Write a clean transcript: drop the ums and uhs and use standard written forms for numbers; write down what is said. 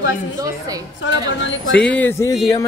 12. Solo por no licuar. Sí, sí, sí, ya me